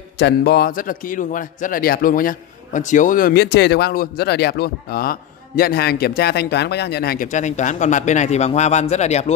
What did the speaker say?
Trần bo rất là kỹ luôn các bác này, rất là đẹp luôn các bác nhá. Con chiếu miễn chê cho các bác luôn, rất là đẹp luôn. Đó. Nhận hàng kiểm tra thanh toán các bác nhá, nhận hàng kiểm tra thanh toán. Còn mặt bên này thì bằng hoa văn rất là đẹp luôn.